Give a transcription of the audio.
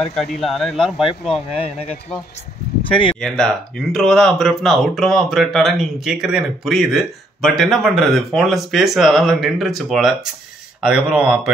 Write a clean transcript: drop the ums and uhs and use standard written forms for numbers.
மாதிரி கடியெல்லாம். ஆனால் எல்லாரும் பயப்படுவாங்க. எனக்கு ஆக்சுவலாக சரி ஏண்டா இன்ட்ரோ தான் அப்ரப்ட்னா அவுட்ரோவா அப்ரப்டாடா நீங்கள் கேட்குறது எனக்கு புரியுது. பட் என்ன பண்ணுறது, ஃபோனில் ஸ்பேஸ் அதனால நின்றுச்சு போல. அதுக்கப்புறம் அப்போ.